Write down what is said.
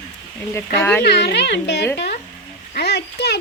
അതിന്റെ കാല് പോലെ ഇരിക്കുന്നത്. അത് ഒറ്റ.